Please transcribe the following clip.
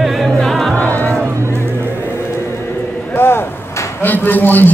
Everyone.